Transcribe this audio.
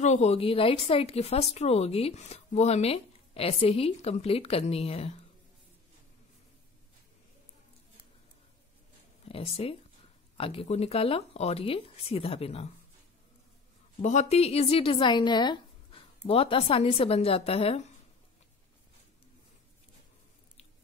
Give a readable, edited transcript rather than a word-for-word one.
रो होगी, right side की first row होगी, वो हमें ऐसे ही कंप्लीट करनी है। ऐसे आगे को निकाला और ये सीधा बिना। बहुत ही इजी डिजाइन है, बहुत आसानी से बन जाता है।